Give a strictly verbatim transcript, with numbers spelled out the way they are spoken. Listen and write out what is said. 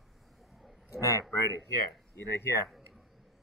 Hey, Birdie, here. Eat it here.